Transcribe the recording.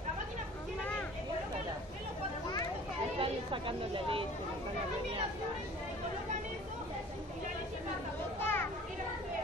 La máquina funciona que le colocan los cuatro Le están sacando la leche, le están ordeñando. Colocan eso y la leche pasa por.